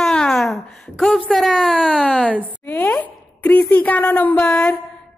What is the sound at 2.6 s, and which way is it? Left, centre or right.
Speech, left.